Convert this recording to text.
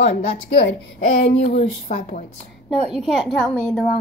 That's good. And you lose 5 points. No, you can't tell me the wrong.